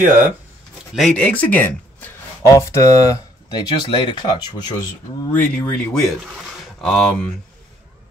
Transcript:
Here laid eggs again after they just laid a clutch, which was really, really weird.